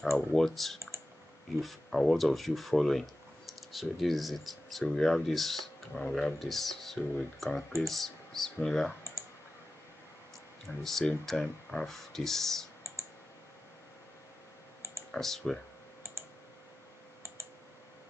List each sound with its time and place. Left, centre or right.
0.3 s speech: centre
10.8 s speech: centre
15.0 s speech: centre